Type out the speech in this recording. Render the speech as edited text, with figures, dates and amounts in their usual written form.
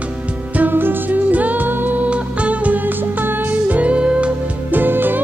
Don't you know I wish I knew.